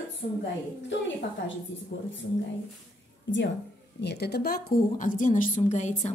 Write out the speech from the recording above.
Сумгаит. Кто мне покажет здесь город Сумгаит? Где он? Нет, это Баку. А где наш Сумгаит сам?